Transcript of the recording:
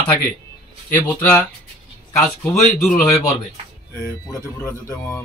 থাকে, এই বোথরা কাজ খুবই দুর্বল হয়ে পড়বে। পুরা ত্রিপুরা রাজ্যতে আমার।